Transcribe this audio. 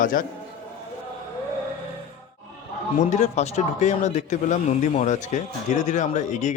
যাক। মন্দিরের ফার্স্টে ঢুকেই আমরা দেখতে পেলাম নন্দী মহারাজকে। ধীরে ধীরে আমরা এগিয়ে।